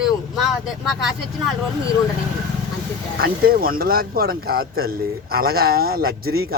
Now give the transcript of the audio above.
మా కాసి వచ్చి 4 రోజులు మీరు ఉండలేరు అంతే. అంటే ఉండలేకపోవడం కాదు తల్లి, అలాగా లగ్జరీ.